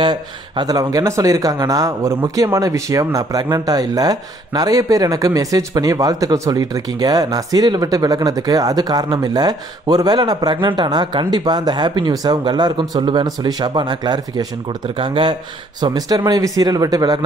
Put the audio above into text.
அதில் அவங்க என்ன சொல்லியிருக்காங்கன்னா, ஒரு முக்கியமான விஷயம், நான் ப்ரெக்னெண்ட்டாக இல்லை, நிறைய பேர் எனக்கு மெசேஜ் பண்ணி வாழ்த்துக்கள் சொல்லிட்டு இருக்கீங்க. நான் சீரியல் விட்டு விலகுனதுக்கு அது காரணம் இல்லை. ஒருவேளை நான் ப்ரெக்னென்ட் ஆனால் கண்டிப்பாக அந்த ஹாப்பி நியூஸை உங்க எல்லாருக்கும் சொல்லுவேன்னு சொல்லி ஷபானா கிளாரிஃபிகேஷன் கொடுத்துருக்காங்க. ஸோ மிஸ்டர் மனைவி சீரியல் விட்டு விலகுன